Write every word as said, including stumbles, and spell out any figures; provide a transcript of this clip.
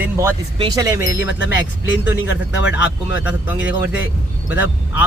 दिन बहुत स्पेशल है मेरे लिए, मतलब मैं एक्सप्लेन तो नहीं कर सकता, बट आपको मैं बता सकता हूँ कि देखो मेरे से मतलब आप।